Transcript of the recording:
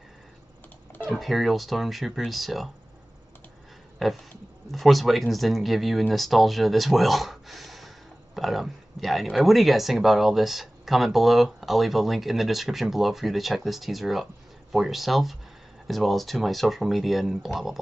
Imperial Stormtroopers, so if The Force Awakens didn't give you nostalgia, this will. But yeah, anyway, what do you guys think about all this? Comment below. I'll leave a link in the description below for you to check this teaser out for yourself, as well as to my social media and blah, blah, blah.